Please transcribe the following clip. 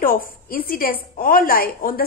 Of incidence all lie on the